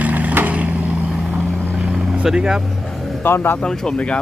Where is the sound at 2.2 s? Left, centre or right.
Centre.